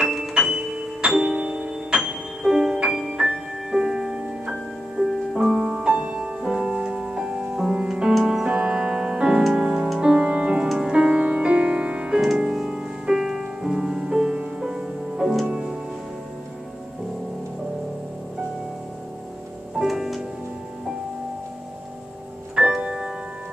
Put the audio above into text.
(no speech)